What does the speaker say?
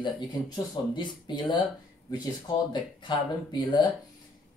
You can choose from this pillar, which is called the current pillar.